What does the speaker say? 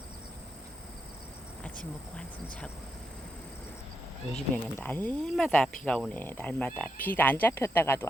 아침 먹고 한숨 자고. 요즘에는 날마다 비가 오네. 날마다 비가 안 잡혔다가도.